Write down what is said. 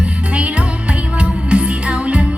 ให้ลงไปเว้าสิเอาเรื่อง